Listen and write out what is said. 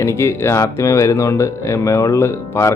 എനിക്ക് ആദ്യമേ വരുന്നതുകൊണ്ട് മുകളിൽ.